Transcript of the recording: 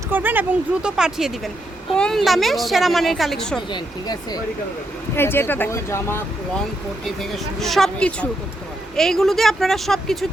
করবেন এবং দ্রুত পাঠিয়ে দিবেন। কম দামে সেরা মানের কালেকশন। ঠিক আছে। এই যে এটা দেখেন, জামা, লং কোটি থেকে শুরু সবকিছু। এইগুলো দিয়ে আপনারা সবকিছু।